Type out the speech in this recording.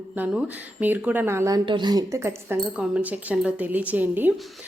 మీరు కూడా నాలాంటి వాళ్ళు అయితే ఖచ్చితంగా కామెంట్ సెక్షన్లో తెలియచేయండి.